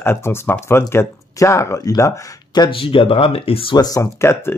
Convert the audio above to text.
à ton smartphone car il a 4 Go de RAM et 64